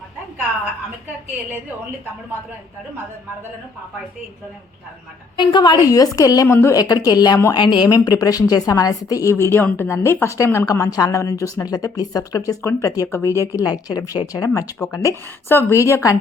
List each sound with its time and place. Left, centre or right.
5.4 s a woman's voice: left
6.5 s a woman's voice: left
6.7 s speech: left
7.5 s a woman's voice: left
9.3 s a woman's voice: left
10.7 s a woman's voice: left
13.6 s a woman's voice: left